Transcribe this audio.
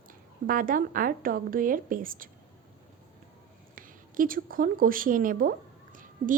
বাদাম আর টক দইয়ের পেস্ট। কিছুক্ষণ কষিয়ে নেব। দিয়ে।